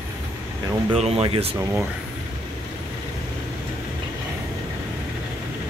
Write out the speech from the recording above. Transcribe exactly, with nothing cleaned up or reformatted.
They don't build them like this no more.